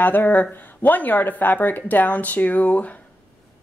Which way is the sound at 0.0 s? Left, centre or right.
Left.